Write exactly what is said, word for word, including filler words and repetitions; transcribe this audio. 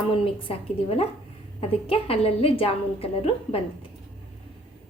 Jamun mix ಹಾಕಿದ್ದೀವಲ್ಲ, ಅದಕ್ಕೆ ಅಲ್ಲಲ್ಲಿ jamun colour ಬಂದಿದೆ.